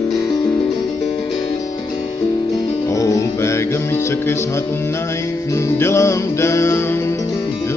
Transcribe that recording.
Old Bagum, he took his hunting knife and dill 'em down.